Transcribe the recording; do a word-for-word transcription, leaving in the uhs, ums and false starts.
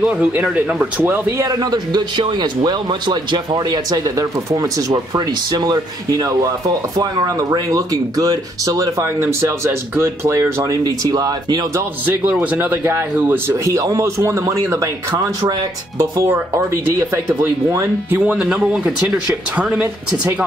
Who entered at number twelve. He had another good showing as well, much like Jeff Hardy. I'd say that their performances were pretty similar. You know, uh, flying around the ring, looking good, solidifying themselves as good players on M D T Live. You know, Dolph Ziggler was another guy who was, he almost won the Money in the Bank contract before R V D effectively won. He won the number one contendership tournament to take on